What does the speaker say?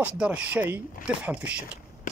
مصدر الشيء تفهم في الشيء.